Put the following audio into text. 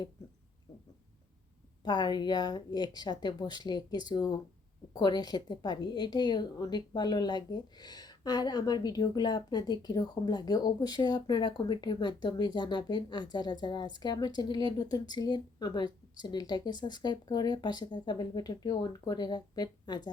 পারিয়া একসাথে বসলে কিছু করে খেতে পারি, এটাই অনেক ভালো লাগে। আর আমার ভিডিওগুলো আপনাদের কীরকম লাগে অবশ্যই আপনারা কমেন্টের মাধ্যমে জানাবেন। আর যারা যারা আজকে আমার চ্যানেলে নতুন ছিলেন, আমার চ্যানেলটাকে সাবস্ক্রাইব করে পাশে থাকা বেল বাটনটি অন করে রাখবেন। আর